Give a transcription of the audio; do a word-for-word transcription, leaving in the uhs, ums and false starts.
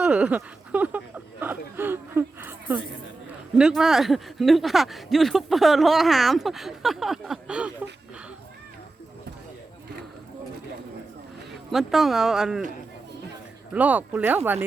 อ นึกว่า นึกว่ายูทูบเบอร์ล้อหาม มันต้องเอาอัน ลอกกูแล้วบัดนี้